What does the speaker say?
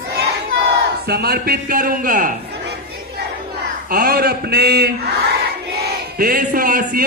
समर्पित करूंगा और अपने देशवासियों।